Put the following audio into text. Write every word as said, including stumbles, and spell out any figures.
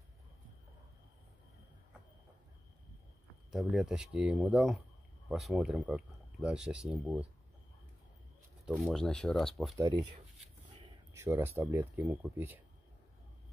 Таблеточки ему дал. Посмотрим, как дальше с ним будет. Потом можно еще раз повторить. Еще раз таблетки ему купить.